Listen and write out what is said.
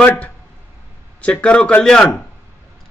Bhatt, Chekkaro Kalyan.